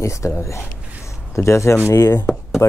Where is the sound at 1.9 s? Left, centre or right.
Left.